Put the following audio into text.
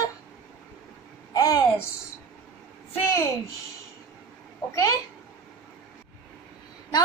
S. Fish. Okay. Now.